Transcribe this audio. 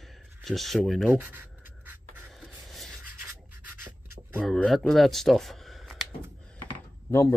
Just so we know where we're at with that stuff. Number.